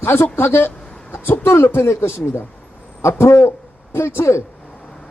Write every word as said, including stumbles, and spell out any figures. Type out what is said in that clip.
가속하게 속도를 높여낼 것입니다. 앞으로 펼칠